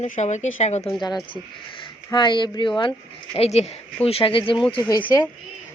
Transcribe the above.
সবাইকে স্বাগতম জানাচ্ছি। হাই এভরিওয়ান, এই যে পুঁই শাকের যে মুচি হয়েছে,